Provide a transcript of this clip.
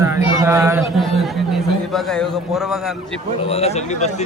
आणि बघा, हे बघा, हे बघा, पोरं बघा, आमची पोरं बघा सगळी बसली.